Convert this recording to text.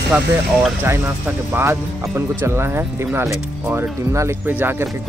पे और चाय नाश्ता के बाद अपन को चलना है डिमना लेक, और डिमना लेक पे जा करके।